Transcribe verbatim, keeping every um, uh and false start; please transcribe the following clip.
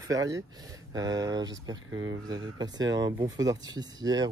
Férié. Euh, j'espère que vous avez passé un bon feu d'artifice hier.